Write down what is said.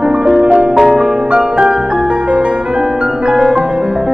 (no speech)